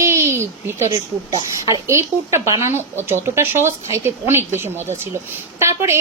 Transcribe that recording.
এই ভিতরের পুরটা। আর এই পুরটা বানানো যতটা সহজ, খাইতে অনেক বেশি মজা ছিল। তারপর।